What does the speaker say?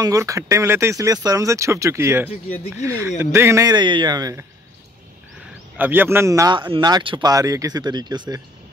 अंगूर खट्टे मिले थे इसलिए शर्म से छुप चुकी है, दिख ही नहीं रही है, दिख नहीं रही है ये हमें। अब ये अपना नाक छुपा रही है किसी तरीके से।